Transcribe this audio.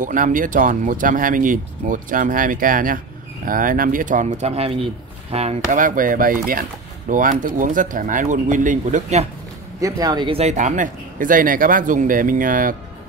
Bộ 5 đĩa tròn 120.000, 120k nhá. Đấy, 5 đĩa tròn 120.000. Hàng các bác về bày biện đồ ăn thức uống rất thoải mái luôn, Winling của Đức nhá. Tiếp theo thì cái dây tắm này, cái dây này các bác dùng để mình.